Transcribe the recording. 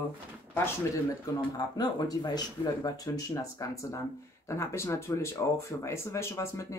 Waschmittel mitgenommen habe, ne? Und die Weichspüler übertünchen das Ganze dann. Dann habe ich natürlich auch für weiße Wäsche was mitnehmen.